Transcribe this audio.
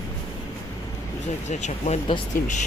Güzel güzel çakma Adidas değilmiş.